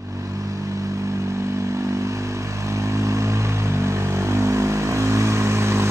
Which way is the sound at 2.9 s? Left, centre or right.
Right.